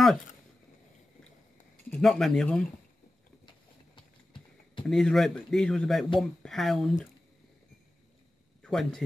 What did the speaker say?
Nice. There's not many of them. And these are, these was about £1.20.